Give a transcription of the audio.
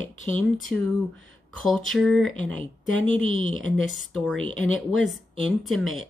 It came to culture and identity and this story, and it was intimate.